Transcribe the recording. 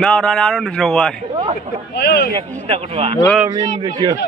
नाहरनानै आरो उन्दुफिनबावबाय। औ मिनिदोंसो।